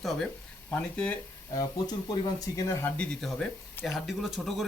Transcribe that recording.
হবে পানিতে প্রচুর পরিমাণ চিকেনের হাড্ডি দিতে হবে। এই হাড্ডিগুলো ছোট করে।